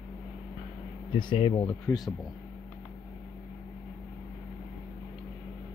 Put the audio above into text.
Disable the crucible.